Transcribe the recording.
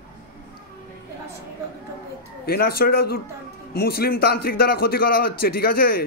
এনার শরীরেও মুসলিম তান্ত্রিক দ্বারা ক্ষতি করা হচ্ছে, ঠিক আছে?